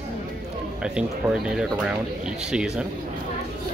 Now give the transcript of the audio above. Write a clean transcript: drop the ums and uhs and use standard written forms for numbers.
I think coordinated around each season.